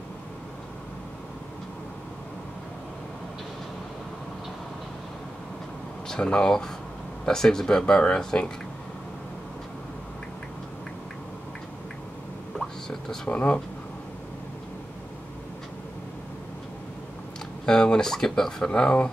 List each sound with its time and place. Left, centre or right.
6.0 s speech: centre
13.3 s speech: left
17.6 s speech: centre